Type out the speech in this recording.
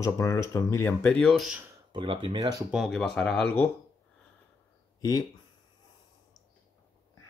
Vamos a ponerlo esto en miliamperios, porque la primera supongo que bajará algo. Y